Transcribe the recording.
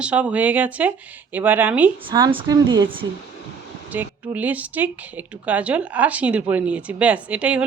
সব হয়ে গেছে। এবার আমি সানস্ক্রিন দিয়েছি, একটু লিপস্টিক, একটু কাজল আর সিঁদুর পরে নিয়েছি, ব্যাস এটাই হলো।